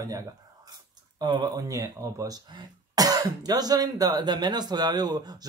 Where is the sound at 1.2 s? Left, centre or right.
Right.